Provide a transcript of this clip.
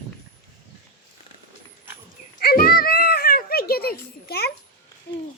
আমরা হাসে গিয়ে দেখছি কেন?